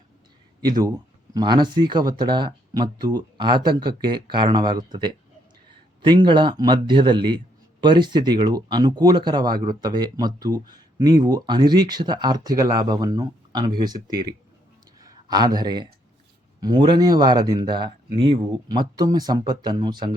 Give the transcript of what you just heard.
ಇದು ಮಾನಸಿಕ ಒತ್ತಡ ಮತ್ತು ಆತಂಕಕ್ಕೆ ಕಾರಣವಾಗುತ್ತದೆ. ತಿಂಗಳ ಮಧ್ಯದಲ್ಲಿ ಪರಿಸ್ಥಿತಿಗಳು ಅನುಕೂಲಕರವಾಗಿರುತ್ತವೆ ಮತ್ತು ನೀವು ಅನಿರೀಕ್ಷಿತ ಆರ್ಥಿಕ ಲಾಭವನ್ನು ಅನುಭವಿಸುತ್ತೀರಿ. ಆದರೆ ಮೂರನೇ ವಾರದಿಂದ ನೀವು ಮತ್ತೊಮ್ಮೆ ಸಂಪತ್ತನ್ನು.